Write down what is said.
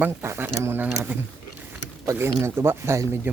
Bang, tama na muna ang ating pag-inom ng tuba dahil medyo